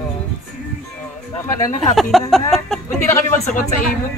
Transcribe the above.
Oh, tama na, happy na ha. Hindi na kami magsukot sa imo.